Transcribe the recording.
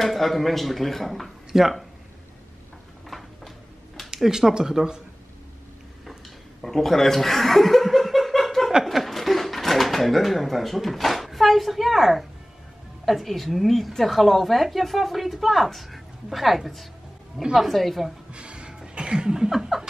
Vet uit een menselijk lichaam. Ja. Ik snap de gedachte. Maar dat klopt geen reet van. Nee, ik heb geen idee, Martijn, sorry. 50 jaar. Het is niet te geloven. Heb je een favoriete plaat? Ik begrijp het. Ik wacht even.